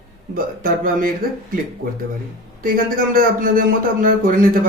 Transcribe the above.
তারপর আমি এটাতে ক্লিক করতে পারি। তো এখান থেকে আমরা আপনাদের মতো আপনারা করে নিতে পারেন।